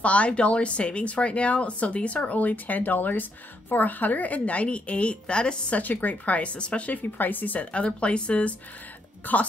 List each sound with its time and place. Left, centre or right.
0.0 s speech: left
5.8 s speech: left
7.0 s speech: left